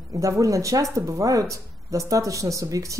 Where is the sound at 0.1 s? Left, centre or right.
Right.